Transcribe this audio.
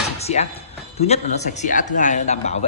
Sạch sẽ. Thứ nhất là nó sạch sẽ, thứ hai là đảm bảo vệ.